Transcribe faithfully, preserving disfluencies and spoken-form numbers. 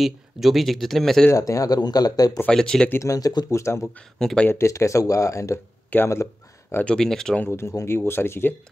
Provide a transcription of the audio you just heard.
जो भी जितने मैसेजेस आते हैं, अगर उनका लगता है प्रोफाइल अच्छी लगती है तो मैं उनसे खुद पूछता हूँ कि भाई टेस्ट कैसा हुआ एंड क्या मतलब जो भी नेक्स्ट राउंड होंगी वो सारी चीज़ें।